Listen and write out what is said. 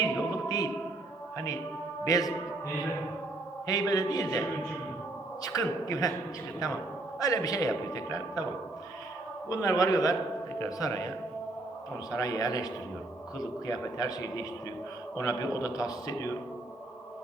Yolluk değil. Hani bez, Heybe. Heybe de değil de Çıkın çıkın. Çıkın gibi. Heh, çıkın tamam. Öyle bir şey yapıyor tekrar. Tamam. Bunlar varıyorlar tekrar saraya. Onu saraya yerleştiriyor. Kılık, kıyafet her şeyi değiştiriyor. Ona bir oda tahsis ediyor.